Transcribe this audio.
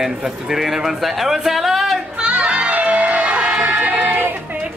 And Festival and everyone's like, everyone say hello! Hi!